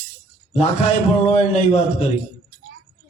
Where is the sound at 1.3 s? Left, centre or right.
Left.